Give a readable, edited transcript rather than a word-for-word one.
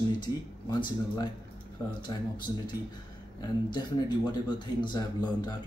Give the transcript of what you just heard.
Opportunity, once in a lifetime opportunity, and definitely whatever things I've learned, I'd